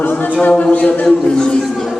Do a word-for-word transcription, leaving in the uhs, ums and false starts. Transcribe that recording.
Сначала может.